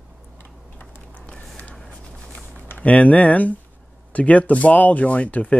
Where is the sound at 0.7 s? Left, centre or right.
Left.